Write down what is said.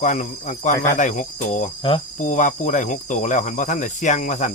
ก่อนว่าได้หกตัว ฮะ ปูว่าปูได้หกตัวแล้วหันบ่ทันได้เสี่ยงว่าซั่น